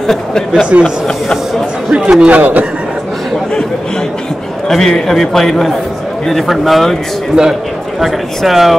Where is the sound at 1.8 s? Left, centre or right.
Right.